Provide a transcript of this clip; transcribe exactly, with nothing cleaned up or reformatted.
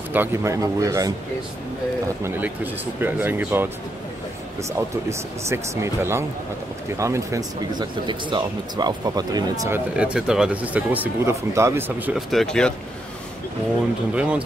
Auch da gehen wir in Ruhe rein. Da hat man elektrisches Hupe eingebaut. Das Auto ist sechs Meter lang, hat auch die Rahmenfenster, wie gesagt, der Dexter auch mit zwei Aufbaubatterien et cetera. Das ist der große Bruder vom Davis, habe ich schon öfter erklärt. Und dann drehen wir uns